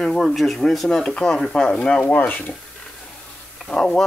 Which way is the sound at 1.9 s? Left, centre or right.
Left.